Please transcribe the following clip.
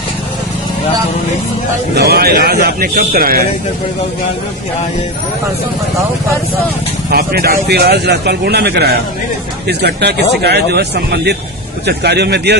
दवा इलाज आपने कब कराया है? परसों बताओ, परसों। आपने डॉक्टरी इलाज जिला अस्पताल गोंडा में कराया। इस घटना की शिकायत जो है संबंधित उच्च अधिकारियों में दिया।